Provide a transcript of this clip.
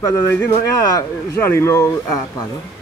Pa da jedino ja žalim Árpádot.